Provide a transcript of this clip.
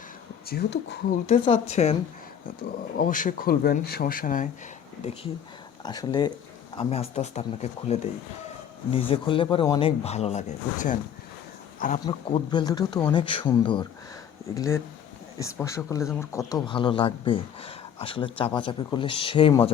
যেহেতু খুলতে চাচ্ছেন তো অবশ্যই খুলবেন, সমস্যা নাই। দেখি আসলে আমি আস্তে আস্তে আপনাকে খুলে দেই, নিজে খুললে পরে অনেক ভালো লাগে, বুঝছেন? আর আপনার কোতবেল দুটো তো অনেক সুন্দর, এগুলো স্পর্শ করলে যে আমার কত ভালো লাগবে। আসলে চাপাচাপি করলে সেই মজা।